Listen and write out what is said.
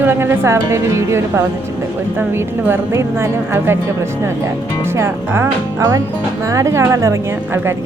കുളങ്ങര സാറിന്റെ ഒരു വീഡിയോയിൽ പറഞ്ഞിട്ടുണ്ട്, ഒരുത്തൻ വീട്ടിൽ വെറുതെ ഇരുന്നാലും ആൾക്കാർക്ക് പ്രശ്നമല്ല, പക്ഷെ അവൻ നാട് കാണാനിറങ്ങിയ ആൾക്കാർക്ക്.